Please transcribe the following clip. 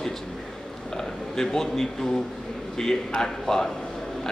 Kitchen. They both need to be at par.